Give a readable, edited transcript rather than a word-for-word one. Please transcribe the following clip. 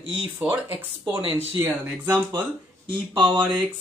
E for exponential. An example, e power x.